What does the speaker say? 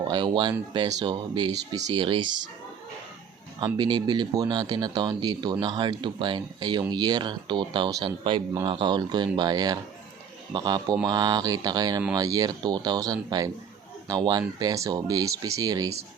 Ay 1 peso BSP series. Ang binibili po natin na taon dito na hard to find ay yung year 2005, mga ka-altcoin buyer. Baka po makakakita kayo ng mga year 2005 na 1 peso BSP series.